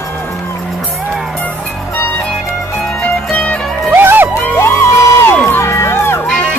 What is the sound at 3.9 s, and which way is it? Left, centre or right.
Music, right.